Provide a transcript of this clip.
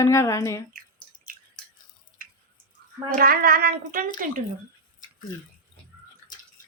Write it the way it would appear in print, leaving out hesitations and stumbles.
రాని. రాను రాను అనుకుంటూనే తింటున్నారు.